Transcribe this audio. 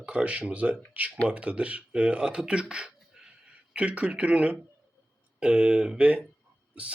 Karşımıza çıkmaktadır. Atatürk Türk kültürünü ve